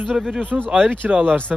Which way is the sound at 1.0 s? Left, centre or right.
Right.